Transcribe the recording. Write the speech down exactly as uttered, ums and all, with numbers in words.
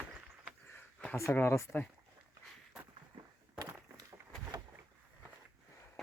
हा सगळा रस्ता आहे.